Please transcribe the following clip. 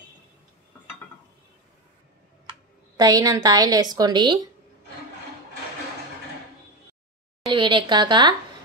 తగినంత ఆయిల్ వేసుకోండి. ఆయిల్ వేడెక్కాక.